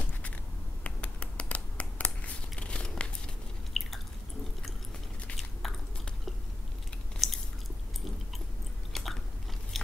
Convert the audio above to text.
(no speech)